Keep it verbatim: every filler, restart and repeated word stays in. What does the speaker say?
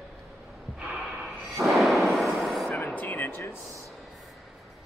seventeen inches.